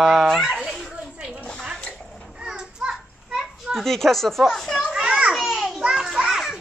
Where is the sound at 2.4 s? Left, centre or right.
Centre.